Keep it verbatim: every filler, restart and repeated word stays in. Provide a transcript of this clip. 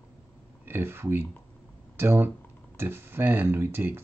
If we don't defend, we take